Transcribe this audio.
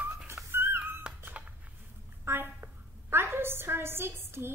I just turned 16.